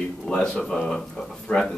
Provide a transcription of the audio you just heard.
Less of a threat than